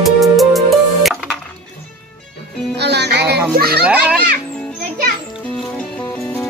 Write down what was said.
Alhamdulillah.